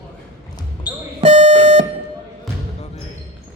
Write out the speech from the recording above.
까비.